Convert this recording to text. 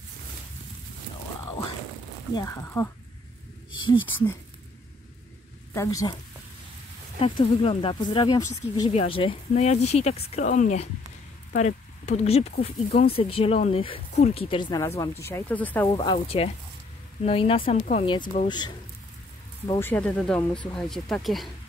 Wow. Jaha, ho. Śliczny. Także tak to wygląda. Pozdrawiam wszystkich grzybiarzy. No ja dzisiaj tak skromnie. Parę podgrzybków i gąsek zielonych. Kurki też znalazłam dzisiaj. To zostało w aucie. No i na sam koniec, bo już jadę do domu, słuchajcie, takie.